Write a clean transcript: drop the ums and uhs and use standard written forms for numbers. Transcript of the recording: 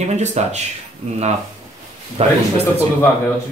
Nie będzie stać na taką Braliśmy to pod uwagę.